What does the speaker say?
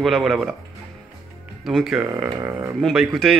Voilà, voilà, voilà. Donc, bon bah écoutez,